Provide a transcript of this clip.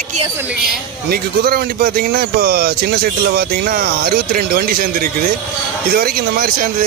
சொல்லுங்க. இன்னைக்கு குதிரை வண்டி பார்த்தீங்கன்னா இப்போ சின்ன செட்டில் பார்த்தீங்கன்னா 62 வண்டி சேர்ந்துருக்குது. இது வரைக்கும் இந்த மாதிரி சேர்ந்தது.